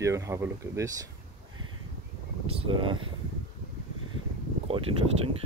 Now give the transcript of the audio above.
And have a look at this. It's quite interesting.